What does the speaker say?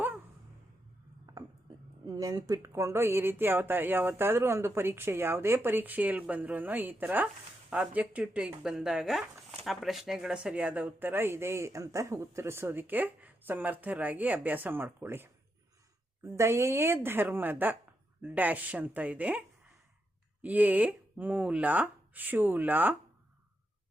ನೆನ್ಪಿಟ್ಕೊಂಡು ಈ ರೀತಿ ಯಾವತ್ತಾದರೂ ಒಂದು ಪರೀಕ್ಷೆ, ಯಾವುದೇ ಪರೀಕ್ಷೆಯಲ್ಲಿ ಬಂದ್ರೂ ಈ ಥರ ಆಬ್ಜೆಕ್ಟಿವ್ ಟೈಪ್ ಬಂದಾಗ ಆ ಪ್ರಶ್ನೆಗಳ ಸರಿಯಾದ ಉತ್ತರ ಇದೆ ಅಂತ ಉತ್ತರಿಸೋದಕ್ಕೆ ಸಮರ್ಥರಾಗಿ ಅಭ್ಯಾಸ ಮಾಡ್ಕೊಳ್ಳಿ. ದಯೆಯೇ ಧರ್ಮದ ಡ್ಯಾಶ್ ಅಂತ ಇದೆ. ಎ ಮೂಲ, ಶೂಲ.